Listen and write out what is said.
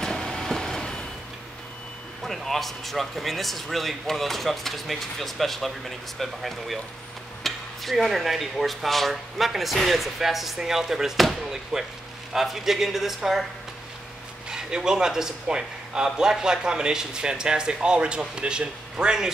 What an awesome truck. I mean, this is really one of those trucks that just makes you feel special every minute you spend behind the wheel. 390 horsepower. I'm not going to say that it's the fastest thing out there, but it's definitely quick. If you dig into this car, it will not disappoint. Black-black combination is fantastic, all original condition, brand new.